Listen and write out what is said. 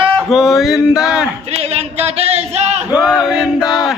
Govinda. Shri Venkatesha. Govinda.